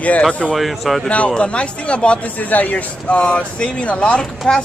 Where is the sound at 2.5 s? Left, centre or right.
Left.